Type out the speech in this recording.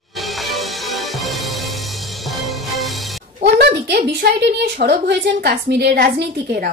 অন্যদিকে বিষয়টি নিয়ে সরব হয়েছেন কাশ্মীরের রাজনীতিকেরাও।